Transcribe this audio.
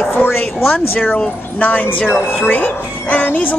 481-0903, and he's a